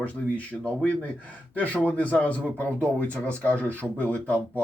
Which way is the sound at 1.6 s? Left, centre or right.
Left.